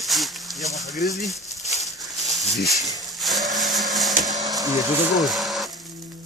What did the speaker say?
Yamaha Grizzly wisi. I jedzie do góry.